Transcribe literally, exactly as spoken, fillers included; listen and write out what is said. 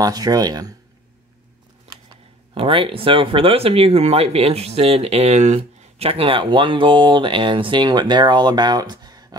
Australia. Alright, so for those of you who might be interested in checking out OneGold and seeing what they're all about,